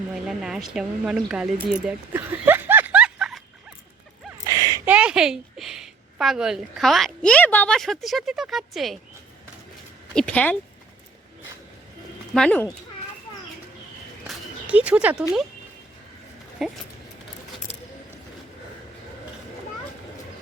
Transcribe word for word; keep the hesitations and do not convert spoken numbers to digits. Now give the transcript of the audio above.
ময়লা না আসলে আমার মানুষ গালে দিয়ে দেখতো। এই পাগল খাওয়া, এ বাবা সত্যি সত্যি তো খাচ্ছে। এই ফেল মানু, কি ছোচা তুমি? হ্যাঁ?